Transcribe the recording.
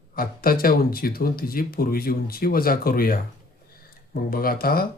आत्ताच्या उंचीतून तिची पूर्वीची उंची वजा करूया. मग बघा आता.